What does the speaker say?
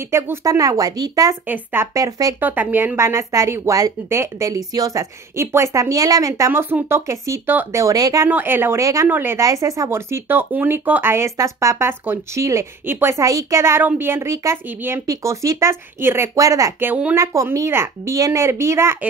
Si te gustan aguaditas, está perfecto, también van a estar igual de deliciosas. Y pues también le aventamos un toquecito de orégano. El orégano le da ese saborcito único a estas papas con chile. Y pues ahí quedaron bien ricas y bien picositas. Y recuerda que una comida bien hervida